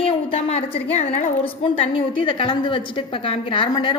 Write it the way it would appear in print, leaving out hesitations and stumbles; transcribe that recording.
ஊற்றாமல் அரைச்சிருக்கேன். அதனால் ஒரு ஸ்பூன் தண்ணி ஊற்றி இதை கலந்து வச்சுட்டு இப்போ காமிக்கிறேன். அரை மணி நேரம்.